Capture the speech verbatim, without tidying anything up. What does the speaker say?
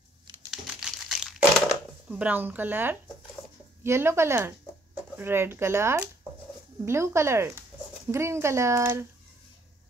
Brown color, yellow color, red color, blue color, green color.